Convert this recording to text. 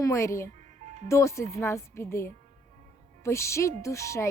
Мирі, досить з нас біди. Пишіть душе.